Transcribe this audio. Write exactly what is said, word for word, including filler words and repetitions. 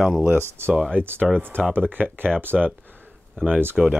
Down the list. So I start at the top of the cap set and I just go down.